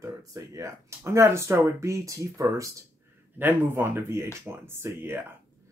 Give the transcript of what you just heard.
So yeah, I'm gonna start with BET first, and then move on to VH1. So yeah.